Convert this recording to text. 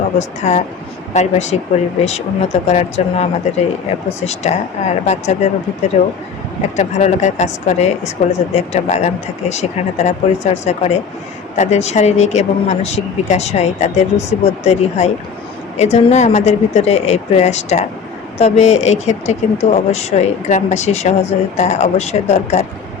অবস্থা, পারিপার্শ্বিক পরিবেশ উন্নত করার জন্য আমাদের এই প্রচেষ্টা। আর বাচ্চাদের ভিতরেও একটা ভালো লাগা কাজ করে। স্কুলে যদি একটা বাগান থাকে, সেখানে তারা পরিচর্যা করে, তাদের শারীরিক এবং মানসিক বিকাশ হয়, তাদের রুচিবোধ তৈরি হয়। এজন্য আমাদের ভিতরে এই প্রয়াসটা। তবে এই ক্ষেত্রে কিন্তু অবশ্যই গ্রামবাসীর সহযোগিতা অবশ্যই দরকার।